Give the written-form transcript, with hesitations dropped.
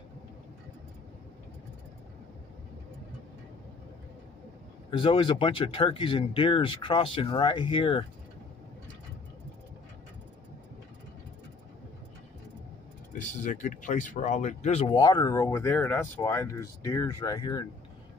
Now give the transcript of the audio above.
There's always a bunch of turkeys and deers crossing right here. This is a good place for all the... There's water over there. That's why there's deers right here. And